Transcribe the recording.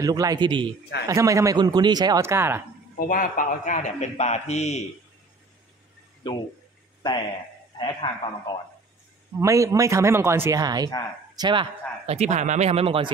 ลูกไล่ที่ดี ใช่ อ่ะทำไมคุณนี่ใช้ออสการ์ล่ะ เพราะว่าปลาออสการ์เนี่ยเป็นปลาที่ดุแต่แพ้ทางปลามังกร ไม่ทำให้มังกรเสียหาย ใช่ ใช่ป่ะ ใช่ ที่ผ่านมาไม่ทำให้มังกรเสีย